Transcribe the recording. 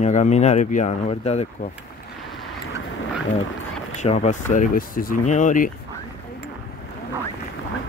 Bisogna camminare piano, guardate qua. Ecco, facciamo passare questi signori.